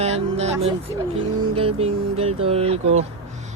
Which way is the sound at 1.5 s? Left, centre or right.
Centre.